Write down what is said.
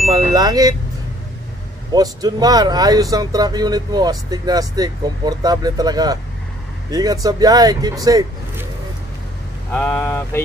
Manlangit. Boss Junmar, ayos ang truck unit mo. Astig na astig, komportable talaga. Ingat sa biyahe, keep safe. Kay